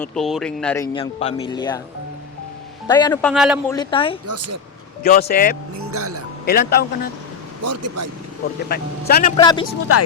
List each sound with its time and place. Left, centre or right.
0.0 s speech: centre
0.9 s speech: centre
2.8 s speech: centre
3.7 s speech: centre
4.3 s speech: right
5.0 s speech: left
5.9 s speech: right
6.4 s speech: left
7.6 s speech: right
8.7 s speech: left
9.3 s speech: centre
9.9 s speech: left